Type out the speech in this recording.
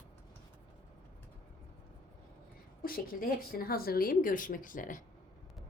Bu şekilde hepsini hazırlayayım. Görüşmek üzere.